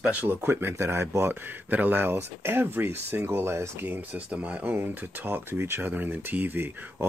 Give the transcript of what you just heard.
Special equipment that I bought that allows every single last game system I own to talk to each other in the TV.